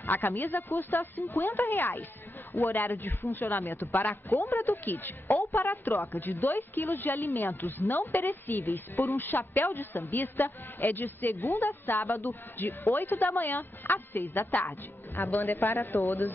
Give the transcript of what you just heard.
A camisa custa R$ 50. O horário de funcionamento para a compra do kit ou para a troca de 2 quilos de alimentos não perecíveis por um chapéu de sambista é de segunda a sábado, de 8 da manhã às 6 da tarde. A banda é para todos.